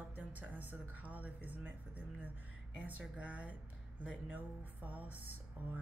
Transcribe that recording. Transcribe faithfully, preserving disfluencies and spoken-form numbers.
Help them to answer the call if it's meant for them to answer, God. Let no false or